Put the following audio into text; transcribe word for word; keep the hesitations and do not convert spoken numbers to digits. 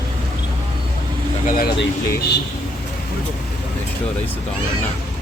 ಸಖತ್ತಾಗದೆ idli. Next rice ತೊಗೊಂಡೋಣ.